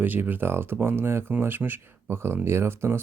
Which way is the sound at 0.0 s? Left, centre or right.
Right.